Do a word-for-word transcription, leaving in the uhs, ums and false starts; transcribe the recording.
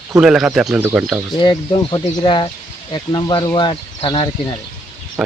কোন এলাকাতে আপনার দোকানটা অবস্থিত? একদম ফটিকরায় এক নম্বর ওয়ার্ড, থানার কিনারে।